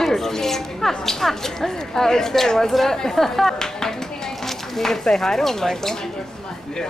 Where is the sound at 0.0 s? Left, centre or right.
Centre.